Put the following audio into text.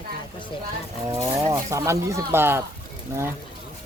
ก็เสร็จแล้ว อ๋อ สามอัน 20 บาทนะ